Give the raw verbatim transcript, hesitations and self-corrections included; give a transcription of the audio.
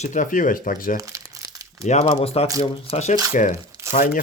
Trafiłeś, także ja mam ostatnią saszetkę. Fajnie.